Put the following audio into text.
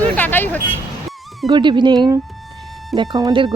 টাকাই হচ্ছে। Good evening. দেখো আমাদের।